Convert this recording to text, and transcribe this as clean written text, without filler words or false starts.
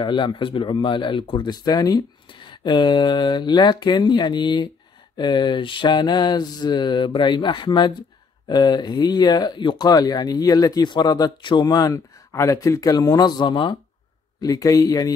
إعلام حزب العمال الكردستاني. لكن يعني شاناز إبراهيم أحمد هي يقال يعني هي التي فرضت تشومان على تلك المنظمة لكي يعني.